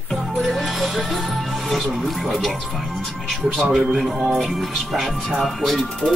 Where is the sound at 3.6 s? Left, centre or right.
Centre.